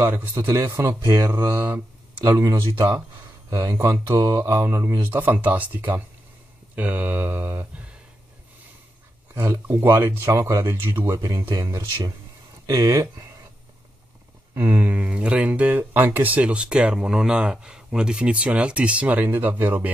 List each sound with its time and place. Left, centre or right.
0.0 s speech: right
2.2 s speech: right
5.1 s speech: right
9.3 s speech: right
11.3 s speech: right
12.6 s speech: right
14.5 s a sound: right
14.8 s speech: centre